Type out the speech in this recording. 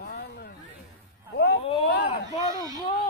Boa, bora,